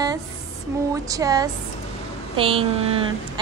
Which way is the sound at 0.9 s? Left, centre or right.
Centre.